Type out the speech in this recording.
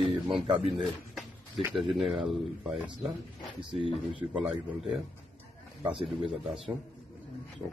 Manm kabinè direktè jeneral FAES la, ki se mesye Paul Harry Voltaire, pase de prezantasyon.